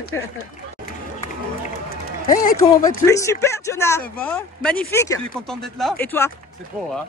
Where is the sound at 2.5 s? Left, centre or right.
Centre.